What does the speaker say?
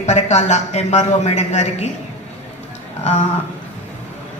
Parakala MRO madam గారికి.